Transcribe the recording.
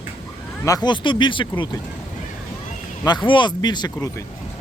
На хвосту більше крутить. На хвост більше крутить.